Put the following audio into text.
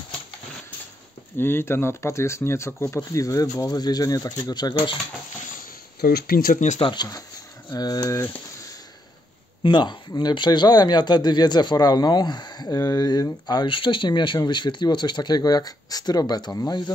I ten odpad jest nieco kłopotliwy, bo wywiezienie takiego czegoś to już 500 nie starcza. No, przejrzałem ja wtedy wiedzę foralną, a już wcześniej mi się wyświetliło coś takiego jak styrobeton. No i